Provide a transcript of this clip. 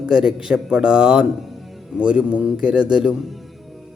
രക്ഷപ്പെടാൻ ഒരു മുൻകരുതലും.